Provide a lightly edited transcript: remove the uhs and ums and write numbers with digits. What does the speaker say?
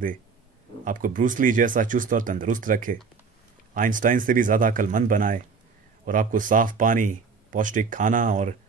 दे, आपको Bruce Lee जैसा चुस्त और तंदुरुस्त रखे, आइंस्टाइन से भी ज़्यादा अक्लमंद बनाए और आपको साफ पानी, पौष्टिक खाना और।